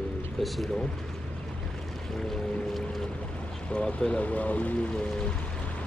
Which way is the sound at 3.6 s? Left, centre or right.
Left.